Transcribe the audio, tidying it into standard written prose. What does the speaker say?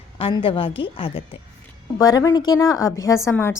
ಅಂದವಾಗಿ ಆಗತ್ತೆ. ಬರವಣಿಗೆನ ಅಭ್ಯಾಸ.